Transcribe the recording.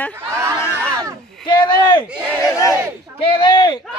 Kanan. Kiri. Kiri. Kiri.